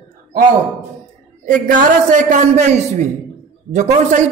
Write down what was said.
और 1191 ईस्वी जो कौन सा?